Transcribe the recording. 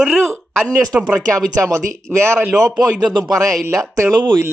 ഒരു അന്വേഷണം പ്രഖ്യാപിച്ചാൽ മതി. വേറെ ലോ പോയിന്റ് ഒന്നും പറയാനില്ല, തെളിവുമില്ല.